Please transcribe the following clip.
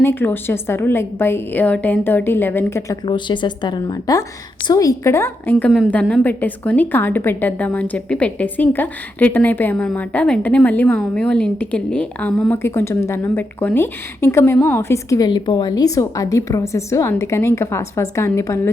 Close చేస్తారు, like by 10:30 11కి అట్లా close చేసేస్తారనమాట. So ఇక్కడ ఇంకా మేము దండం పెట్టేసుకొని కార్డు పెట్టేద్దామని చెప్పి పెట్టేసి ఇంకా రిటర్న్ అయిపోయామన్నమాట. వెంటనే మళ్ళీ మా మమ్మీ వాళ్ళ ఇంటికి వెళ్ళి ఆ అమ్మమ్మకి కొంచెం దండం పెట్టుకొని ఇంకా మేము ఆఫీస్కి వెళ్ళిపోవాలి. సో అది ప్రాసెస్. అందుకనే ఇంకా ఫాస్ట్ ఫాస్ట్గా అన్ని పనులు.